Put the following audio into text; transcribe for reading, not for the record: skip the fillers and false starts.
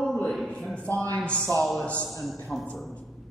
Only can find solace and comfort.